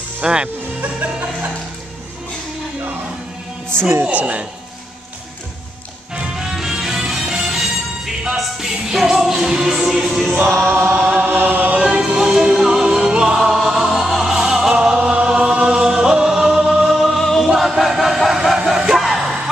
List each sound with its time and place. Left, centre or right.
0.2 s speech: centre
0.7 s music: right
4.1 s speech: right
6.1 s music: centre
10.7 s chant: right
11.8 s music: centre
16.9 s music: centre
17.5 s chant: centre
18.7 s music: centre
18.9 s music: centre